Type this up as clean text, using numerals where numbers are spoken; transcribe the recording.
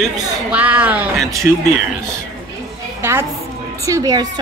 Wow. And 2 beers. That's 2 beers.